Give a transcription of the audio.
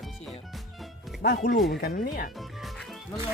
กุชชี่ครับ บ้านคุณหรูเหมือนกันนะเนี่ย